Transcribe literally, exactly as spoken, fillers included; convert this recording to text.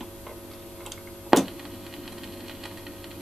(no speech)